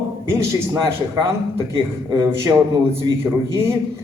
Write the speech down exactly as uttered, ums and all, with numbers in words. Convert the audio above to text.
Більшість наших ран, таких е, в щелепно-лицевій хірургії,